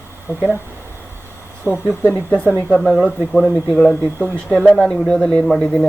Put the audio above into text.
ಓಕೆನಾ? ಸೊ ಉಪಯುಕ್ತ ನಿತ್ಯ ಸಮೀಕರಣಗಳು, ತ್ರಿಕೋನಮಿತಿಗಳಂತಿತ್ತು. ಇಷ್ಟೆಲ್ಲ ನಾನು ಈ ವಿಡಿಯೋದಲ್ಲಿ ಏನು ಮಾಡಿದ್ದೀನಿ.